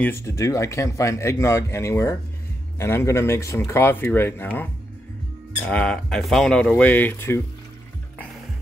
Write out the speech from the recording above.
Used to do. I can't find eggnog anywhere, and I'm going to make some coffee right now. I found out a way to.